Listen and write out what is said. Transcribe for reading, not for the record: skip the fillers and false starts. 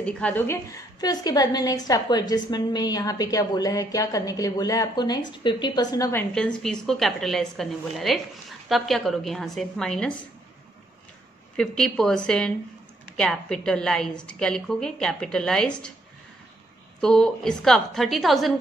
दिखा दोगे। फिर उसके बाद में नेक्स्ट आपको एडजस्टमेंट में यहाँ पे क्या बोला है, क्या करने के लिए बोला है आपको, next 50% of entrance fees को कैपिटलाइज करने बोला है, राइट। तो आप क्या करोगे, यहाँ से माइनस 50% कैपिटलाइज्ड, क्या लिखोगे, कैपिटलाइज्ड। तो इसका 30,000।